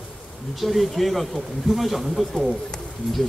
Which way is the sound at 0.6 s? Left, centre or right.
Centre.